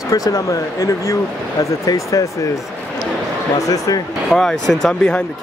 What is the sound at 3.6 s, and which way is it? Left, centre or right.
Speech, left.